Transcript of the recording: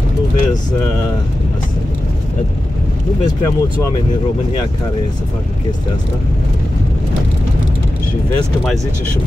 Nu vezi prea mulți oameni în România care să facă chestia asta. Și vezi că mai zice și.